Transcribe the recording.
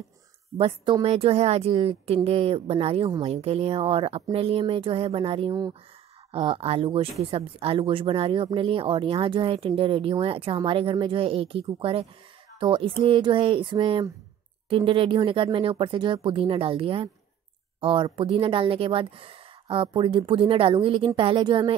बस तो मैं जो है आज टिंडे बना रही हूँ हुमायूं के लिए, और अपने लिए मैं जो है बना रही हूँ आलू गोश्त की सब्जी, आलू गोश्त बना रही हूँ अपने लिए। और यहाँ जो है टिंडे रेडी हुए हैं। अच्छा, हमारे घर में जो है एक ही कुकर है, तो इसलिए जो है इसमें टिंडे रेडी होने के बाद मैंने ऊपर से जो है पुदीना डाल दिया है। और पुदीना डालने के बाद पुदीना डालूंगी, लेकिन पहले जो है मैं